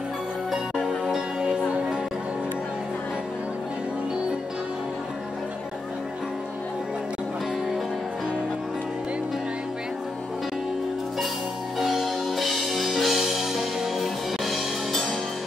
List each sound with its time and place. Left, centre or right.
1.0 s music: centre
11.8 s music: centre